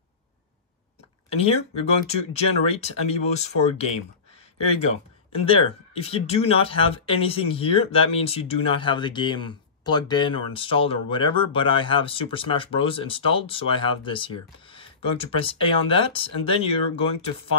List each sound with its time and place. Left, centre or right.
1.3 s speech: centre
5.3 s speech: centre